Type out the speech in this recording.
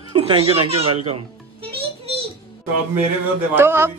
Thank you, thank you, welcome. तो अब मेरे वो दिमाग तो अब।